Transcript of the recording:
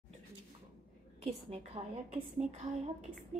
3 go. किसने खाया, किसने खाया, किसने?